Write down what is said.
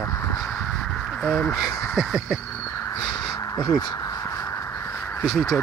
Maar goed, het is niet